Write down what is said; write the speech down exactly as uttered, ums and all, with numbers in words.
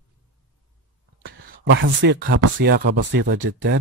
راح نصيغها بصياغة بسيطة جدا.